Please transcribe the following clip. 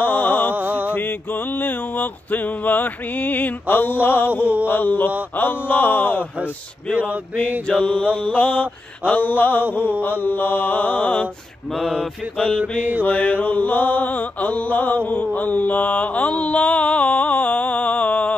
في كل وقت وحين. الله الله الله، حسبي ربي جل الله، الله الله، ما في قلبي غير الله، الله الله الله.